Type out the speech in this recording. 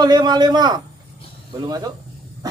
55. Belum masuk.